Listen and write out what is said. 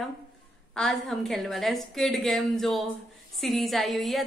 आज हम खेलने वाले हैं स्क्विड गेम जो सीरीज आई हुई है।